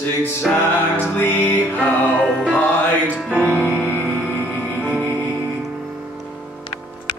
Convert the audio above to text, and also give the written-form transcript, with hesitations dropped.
Exactly how I'd be.